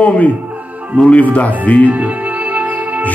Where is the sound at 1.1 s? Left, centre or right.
Left.